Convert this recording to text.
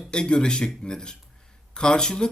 E göre şeklindedir. Karşılık.